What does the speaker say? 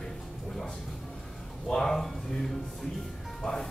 思いました。 1, 2, 3, 5.